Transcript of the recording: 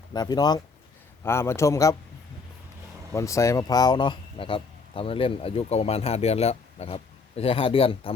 นะพี่น้อง มาชมครับ บอนไซมะพร้าวเนาะนะครับทำเล่นอายุก็ประมาณ 5 เดือนแล้วนะครับ ไม่ใช่ 5 เดือนทำ